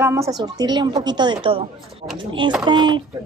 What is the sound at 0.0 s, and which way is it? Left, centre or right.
Speech, centre.